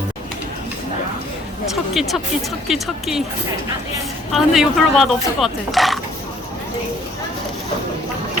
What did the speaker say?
첫 끼, 첫 끼, 첫 끼, 첫 끼. 아, 근데 이거 별로 맛 없을 것 같아.